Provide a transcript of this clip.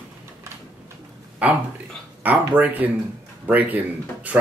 I'm breaking.